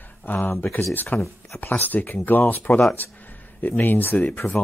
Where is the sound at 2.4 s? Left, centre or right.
Left.